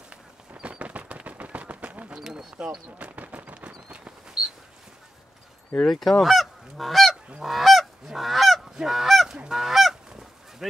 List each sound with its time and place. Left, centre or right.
0.1 s machine gun: right
2.1 s a sound: centre
2.5 s speech: right
3.1 s a sound: right
5.9 s speech: centre
7.4 s goose: centre
10.6 s speech: centre